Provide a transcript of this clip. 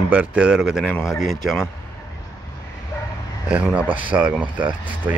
Un vertedero que tenemos aquí en Chamá. Es una pasada como está esto. Estoy